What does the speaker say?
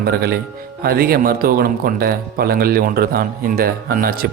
நண்பர்களே, அதிக மருத்துவ குணம் கொண்ட பழங்களில் ஒன்றுதான் இந்த அன்னாச்சி.